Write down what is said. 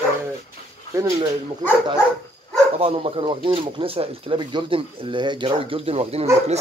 فين المكنسة بتاعتها؟ طبعا هم كانوا واخدين المكنسة، الكلاب ال golden اللي هي جراوي ال golden، واخدين المكنسة.